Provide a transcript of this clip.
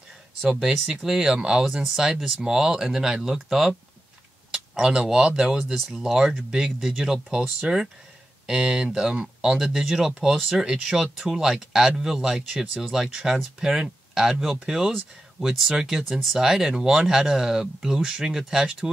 So basically, I was inside this mall, and then I looked up on the wall. There was this large, big digital poster, and on the digital poster, it showed two like Advil-like chips. It was like transparent Advil pills with circuits inside, and one had a blue string attached to